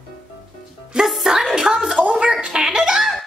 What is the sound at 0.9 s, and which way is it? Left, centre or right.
Music, centre.